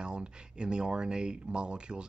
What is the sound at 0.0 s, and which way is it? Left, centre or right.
Speech, right.